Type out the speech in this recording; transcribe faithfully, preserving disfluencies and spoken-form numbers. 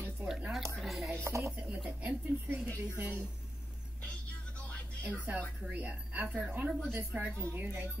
In Fort Knox in the United States and with an infantry division in South Korea. After an honorable discharge in June nineteen.